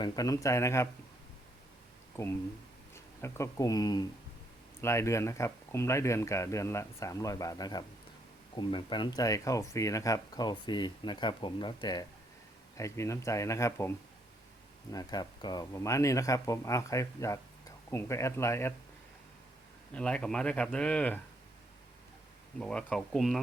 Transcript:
บ่งปันน้ำใจนะครับ กลุ่ม แล้วก็กลุ่ม รายเดือนนะครับ กลุ่มรายเดือนกับเดือนละ300 บาทนะครับ กลุ่มแบ่งปันน้ำใจเข้าฟรีนะครับ เข้าฟรีนะครับ ผมแล้วแต่ ใครมีน้ำใจนะครับ ผม นะครับ ก็ประมาณนี้นะครับ ผมเอาใครอยากเข้ากลุ่มก็ add ไลน์ add ไลน์เข้ามาด้วยครับเด้อ บอกว่าเขากลุ่มน้ำ